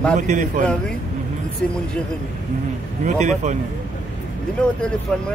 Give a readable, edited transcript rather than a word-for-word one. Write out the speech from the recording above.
M abite Gran Ri, m se moun Jeremi. Nimewo telefòn ou? Nimewo telefòn mwen.